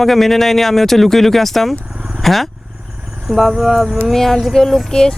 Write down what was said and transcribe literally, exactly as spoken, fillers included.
আমাকে মেনে নেয়নি, আমি হচ্ছে লুকিয়ে লুকিয়ে আসতাম। হ্যাঁ। বাবা, আমি আজকে লুকিয়ে।